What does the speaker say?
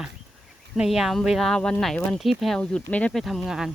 ในยามเวลาวันไหนวันที่แพรวหยุดไม่ได้ไปทำงาน